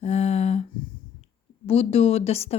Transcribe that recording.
Буду доставати.